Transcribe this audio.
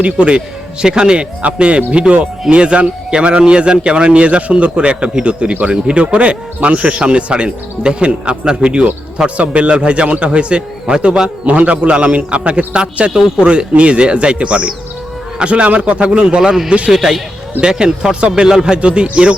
করে সেখানে আপনি ভিডিও নিয়ে যান, ক্যামেরা নিয়ে যান, ক্যামেরা নিয়ে যা সুন্দর করে একটা ভিডিও তৈরি করেন, ভিডিও করে মানুষের সামনে ছাড়েন। দেখেন আপনার video thoughts of Bellal ভাই যেমনটা হয়েছে, হয়তোবা মহান রাব্বুল আলামিন আপনাকে তার চাইতে উপরে নিয়ে যাইতে পারে। আসলে আমার কথাগুলো বলার উদ্দেশ্য এটাই, দেখেন থটস অফ বেল্লাল ভাই যদি এরকম।